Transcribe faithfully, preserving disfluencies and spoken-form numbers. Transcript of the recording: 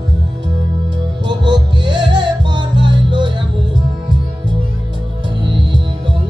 ওগো কে বানাইলো এমন এই রং।